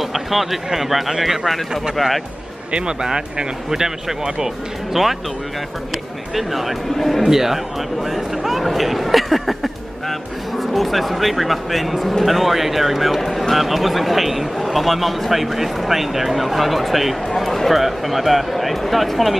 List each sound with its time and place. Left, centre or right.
0.0 s a sound: centre
0.7 s a man's voice: centre
2.0 s a man's voice: centre
3.0 s speech: right
5.0 s a man's voice: centre
6.3 s a man's voice: centre
7.2 s a man's voice: centre
8.7 s a sound: centre
10.6 s a man's voice: centre
17.3 s a man's voice: centre